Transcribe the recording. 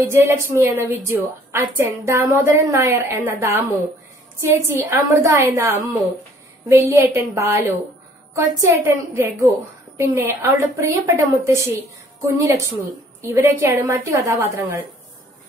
വിജയലക്ഷ്മി എന്ന വിജു, അച്ഛൻ ദാമോദരൻ നായർ എന്ന ദാമു, ചേച്ചി അമൃത എന്ന അമ്മു, വല്യേട്ടൻ ബാലു, കൊച്ചേട്ടൻ രഘു, പിന്നെ അവളുടെ പ്രിയപ്പെട്ട മുത്തശ്ശി കുഞ്ഞുലക്ഷ്മി. ഇവരൊക്കെയാണ് മറ്റു കഥാപാത്രങ്ങൾ.